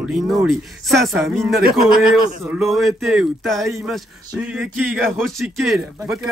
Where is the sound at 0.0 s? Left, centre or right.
Centre.